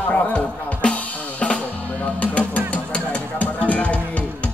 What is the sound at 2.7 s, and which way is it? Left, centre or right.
Music, left.